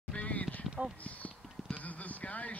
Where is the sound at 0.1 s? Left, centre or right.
Left.